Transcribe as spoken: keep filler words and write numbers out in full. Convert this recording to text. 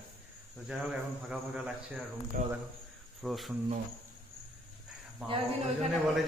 তো যাই হোক, এখন ফাঁকা ফাঁকা লাগছে, আর রুমটাও দেখো পুরো শূন্য। মা ওই জন্যই বলে।